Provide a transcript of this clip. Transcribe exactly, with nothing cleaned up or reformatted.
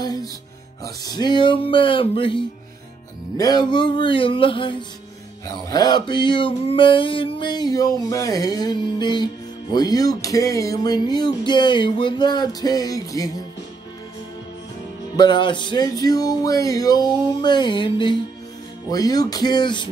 I see a memory I never realized how happy you made me, oh Mandy. Well, you came and you gave without taking, but I sent you away, oh Mandy. Well, you kissed